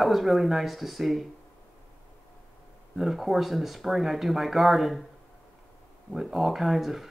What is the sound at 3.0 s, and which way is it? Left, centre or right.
Speech, centre.